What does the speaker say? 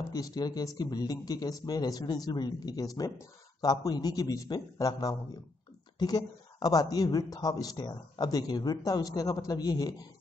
आपकी stair case की building के केस में, रेसिडेंशियल बिल्डिंग के केस में, तो आपको इन्हीं के बीच में रखना होगी, ठीक है। अब आती है width of stair. अब देखिए width of stair का मतलब ये है।